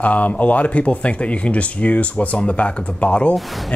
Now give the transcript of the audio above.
A lot of people think that you can just use what's on the back of the bottle.